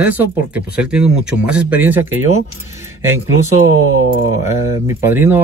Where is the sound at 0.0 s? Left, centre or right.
Centre.